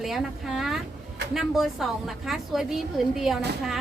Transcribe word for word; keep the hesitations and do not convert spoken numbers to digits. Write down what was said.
แล้วนะคะ number สองนะคะ สวยมีผืนเดียวนะคะ